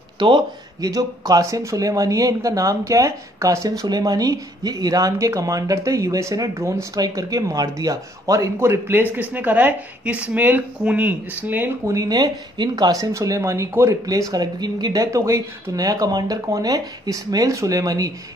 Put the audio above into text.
तो ये जो कासिम सुलेमानी है, इनका नाम क्या है? कासिम सुलेमानी। ये ईरान के कमांडर थे, यूएसए ने ड्रोन स्ट्राइक करके मार दिया। और इनको रिप्लेस किसने करा है? इस्माइल कूनी। इस्माइल कूनी ने इन कासिम सुलेमानी को रिप्लेस करा, क्योंकि इनकी डेथ हो गई, तो नया कमांडर कौन है? इस्माइल सुलेमानी।